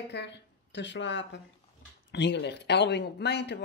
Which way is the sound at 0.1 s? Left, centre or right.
Left.